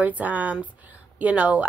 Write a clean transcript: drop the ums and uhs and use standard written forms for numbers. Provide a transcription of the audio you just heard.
Times, you know,